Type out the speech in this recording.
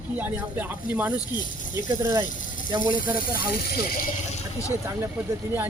की आणि आपली माणुसकी एकत्र राहील. त्यामुळे खरं तर हा उत्सव अतिशय चांगल्या पद्धतीने आणि.